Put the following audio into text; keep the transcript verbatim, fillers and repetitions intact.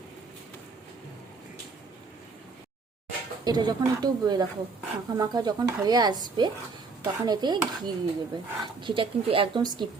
এটা যখন একটু দেখো মাখা মাখা যখন হয়ে আসবে, তখন এতে ঘি দিয়ে দেবে। ঘিটা কিন্তু একদম স্কিপ।